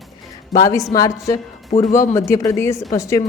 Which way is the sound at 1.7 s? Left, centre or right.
Left.